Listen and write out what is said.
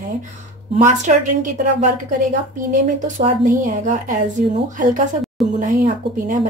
है। Master drink की तरह वर्क करेगा। पीने में तो स्वाद नहीं आएगा, as you know, हल्का सा गुनगुना ही आपको पीना है।